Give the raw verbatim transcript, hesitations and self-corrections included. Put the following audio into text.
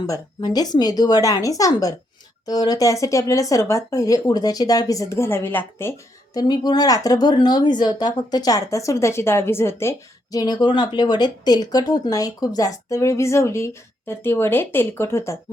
म्हणजेच मेदूवडा आणि सांबर. तर त्यासाठी आपल्याला सर्वात पहिले उडदाची डाळ भिजत घालावी लागते. तर मी पूर्ण रात्रभर न भिजवता फक्त चार तास उडदाची डाळ भिजवते, जेणेकरून आपले वडे तेलकट होत नाही. खूप जास्त वेळ भिजवली तर ते वडे तेलकट होतात.